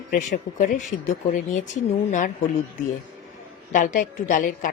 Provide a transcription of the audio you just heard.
Pressure কুকারে সিদ্ধ করে নিয়েছি নুন আর হলুদ দিয়ে। ডালটা একটু ডালের।